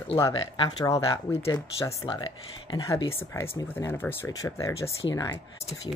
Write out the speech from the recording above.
Love it. After all that, we did just love it. And hubby surprised me with an anniversary trip there, just he and I, just a few.